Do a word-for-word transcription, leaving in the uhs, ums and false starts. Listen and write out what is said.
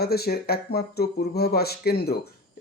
বাংলাদেশের একমাত্র পূর্বাভাস কেন্দ্র।